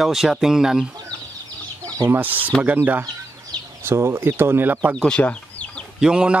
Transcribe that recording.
Daw siya tingnan o mas maganda. So ito, nilapag ko siya. Yung una